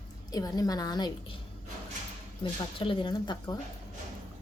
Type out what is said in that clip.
ఇవన్నీ మా నాన్నవి. మేము పచ్చళ్ళు తినడం తక్కువ.